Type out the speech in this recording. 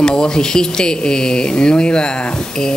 Como vos dijiste, nueva